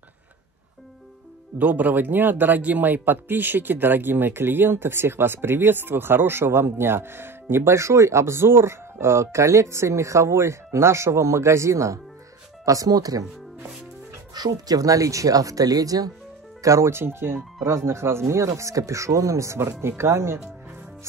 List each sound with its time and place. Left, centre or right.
1.6 s speech: right
12.6 s speech: right
14.3 s speech: right
16.6 s speech: right